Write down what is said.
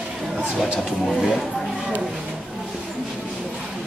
Basi wacha tumwombee.